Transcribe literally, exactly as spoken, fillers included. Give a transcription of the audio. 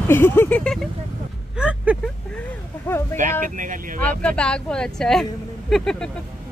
Bag कितने का लिया? आपका बैग बहुत अच्छा है।